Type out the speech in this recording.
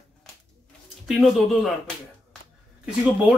तीनों 2-2 हज़ार रुपये के। किसी को बोर्ड।